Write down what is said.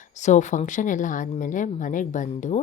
So function ಎಲ್ಲ ಆದಮೇಲೆ ಮನೆಗೆ ಬಂದು.